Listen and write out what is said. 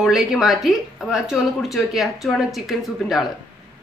ബൗളിലേക്ക് മാറ്റി. അപ്പോൾ അച്ചു ഒന്ന് കുടിച്ചു നോക്കിയാ. അച്ചുവാണ് ചിക്കൻ സൂപ്പിന്റെ ആള്.